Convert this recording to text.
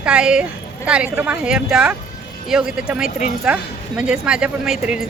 काय कार्यक्रम आहे आमच्या योगिताच्या मैत्रिणीचा, म्हणजेच माझ्या पण मैत्रिणीचा.